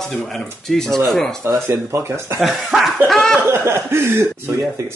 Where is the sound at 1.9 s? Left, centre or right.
Right.